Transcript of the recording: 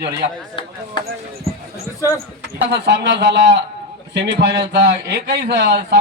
या. असा सामना झाला सेमीफायनलचा, एकही.